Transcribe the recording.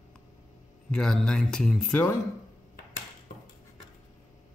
Got 19 Philly.